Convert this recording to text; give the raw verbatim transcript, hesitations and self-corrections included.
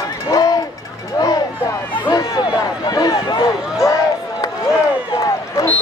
Play,